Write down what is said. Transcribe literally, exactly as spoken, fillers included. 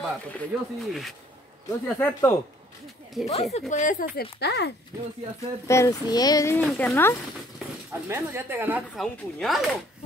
Va, porque yo sí, yo sí acepto. Vos sí puedes aceptar. Yo sí acepto. Pero si ellos dicen que no. Al menos ya te ganaste a un cuñado.